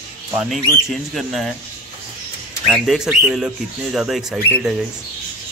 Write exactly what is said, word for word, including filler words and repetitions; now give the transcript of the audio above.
पानी को चेंज करना है। एंड देख सकते हो ये लोग कितने ज़्यादा एक्साइटेड है गाइस।